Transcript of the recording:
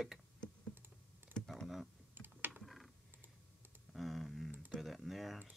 Take that one out. Throw that in there.